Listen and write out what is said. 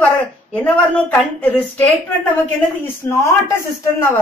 என்ன வரணும்? ஸ்டேட்மெண்ட் நமக்கு என்னது? Is not a system தான்.